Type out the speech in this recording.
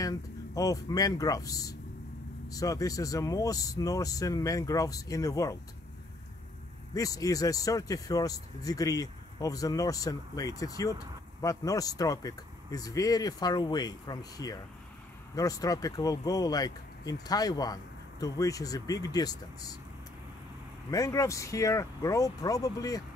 Of mangroves. So this is the most northern mangroves in the world. This is a 31st degree of the northern latitude, but North Tropic is very far away from here. North Tropic will go like in Taiwan, to which is a big distance. Mangroves here grow probably